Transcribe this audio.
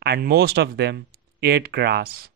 And most of them ate grass.